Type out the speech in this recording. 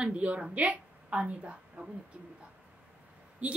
리얼한 게 아니다라고 느낍니다. 이게.